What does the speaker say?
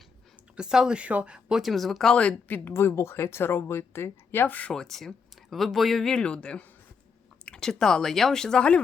Писали, що потім звикали під вибухи це робити. Я в шоці. Ви бойові люди. Читала. Я взагалі.